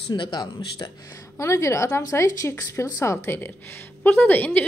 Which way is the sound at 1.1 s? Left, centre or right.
Left.